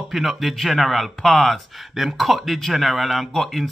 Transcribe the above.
Open up the general paws. Them cut the general and go in.